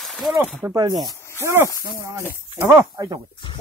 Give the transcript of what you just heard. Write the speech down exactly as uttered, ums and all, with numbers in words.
ꯅꯦꯠꯂꯣ꯫ ꯑꯝꯇꯪ ꯄꯥꯏꯌꯨꯅꯦ꯫ ꯅꯦꯠꯂꯣ꯫ ꯅꯪ ꯉꯥꯡꯉꯁꯦ꯫ ꯉꯥꯏꯈꯣ, ꯑꯩ ꯇꯧꯒꯦ꯫